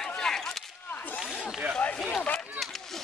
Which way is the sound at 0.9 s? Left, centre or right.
Left.